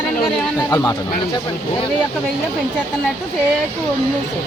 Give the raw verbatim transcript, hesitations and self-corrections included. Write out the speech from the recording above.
వాళ్ళు మాట్లాడండి. ఇరవై ఒక్క వెయ్యి పెంచేస్తున్నట్టు ఫేక్ న్యూస్.